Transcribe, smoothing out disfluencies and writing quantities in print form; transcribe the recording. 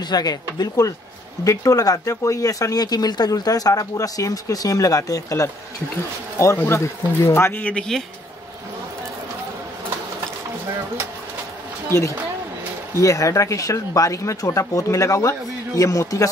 है, बिल्कुल डिट्टो लगाते हैं, कोई ऐसा नहीं है कि मिलता जुलता है, सारा पूरा सेम के सेम लगाते हैं कलर। ठीक है। और पूरा आगे ये देखिए, ये देखिए, ये हाइड्रा क्रिस्टल बारीक में छोटा पोत में लगा हुआ, ये मोती का।